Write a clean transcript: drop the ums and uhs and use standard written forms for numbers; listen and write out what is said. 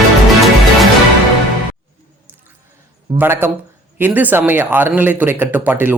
வணக்கம். இந்து சமய அறநிலைத்துறை கட்டுப்பாட்டில்.